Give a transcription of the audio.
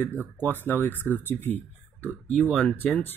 কস log এক্সকে ধরছি V. তো you unchange.